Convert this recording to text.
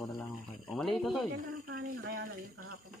Na lang ako kayo. O, maliit ito eh. Kailangan kanin, kaya lang yung kahapon.